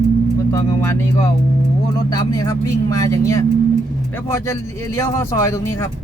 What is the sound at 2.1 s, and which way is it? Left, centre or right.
Speech, centre.